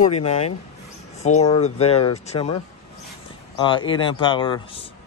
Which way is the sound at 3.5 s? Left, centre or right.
Centre.